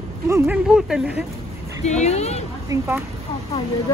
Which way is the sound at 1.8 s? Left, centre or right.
Centre.